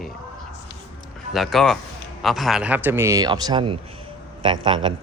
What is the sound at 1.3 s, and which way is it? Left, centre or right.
Speech, centre.